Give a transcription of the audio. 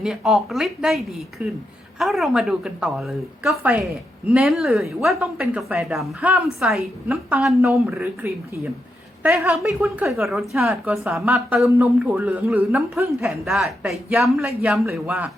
เนี่ยออกฤทธิ์ได้ดีขึ้นเอาเรามาดูกันต่อเลย กาแฟเน้นเลยว่าต้องเป็นกาแฟดำห้ามใส่น้ำตาลนมหรือครีมเทียม แต่หากไม่คุ้นเคยกับรสชาติก็สามารถเติมนมถั่วเหลืองหรือน้ำผึ้งแทนได้ แต่ย้ำและย้ำเลยว่า